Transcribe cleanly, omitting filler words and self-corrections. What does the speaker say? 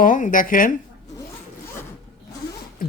দেখেন।